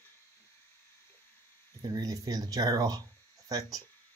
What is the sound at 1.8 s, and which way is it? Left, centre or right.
Speech, right.